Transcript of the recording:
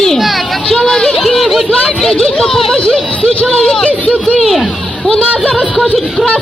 Чоловіки, будь ласка, йдіть, допоможіть, всі чоловіки сюди. У нас зараз хочуть вкрасти.